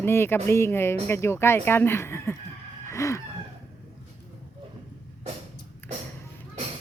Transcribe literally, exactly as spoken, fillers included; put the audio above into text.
นี่กับลิงเฮ้ยมันก็อยู่ใกล้กัน